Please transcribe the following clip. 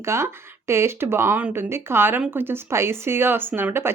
ఇంకా టేస్ట్ బాగుంటుంది. కారం కొంచెం స్పైసీగా వస్తుంది అనమాట.